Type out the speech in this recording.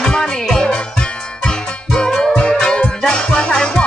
Money. That's what I want.